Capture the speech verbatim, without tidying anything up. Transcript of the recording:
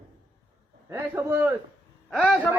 এই সবুজ। এই।